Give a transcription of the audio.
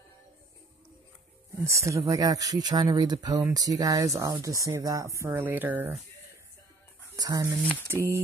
Instead of like actually trying to read the poem to you guys, I'll just save that for a later time and date.